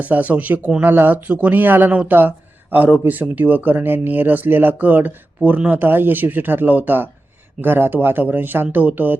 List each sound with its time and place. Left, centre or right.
0.0 s speech: right